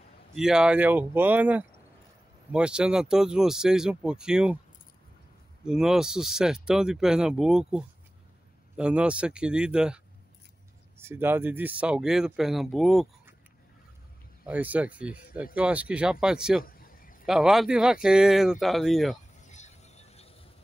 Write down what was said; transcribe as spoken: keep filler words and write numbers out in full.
E a área urbana, mostrando a todos vocês um pouquinho do nosso sertão de Pernambuco, da nossa querida cidade de Salgueiro, Pernambuco. Olha isso aqui. Isso aqui eu acho que já apareceu. Cavalo de vaqueiro tá ali, ó.